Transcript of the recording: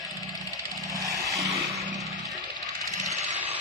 (no speech)